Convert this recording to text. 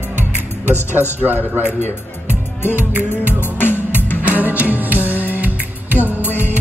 Let's test drive it right here. Hey girl, how did you find your way?